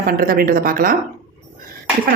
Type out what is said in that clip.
பண்ணுறது அப்படின்றத பார்க்கலாம். இப்போ.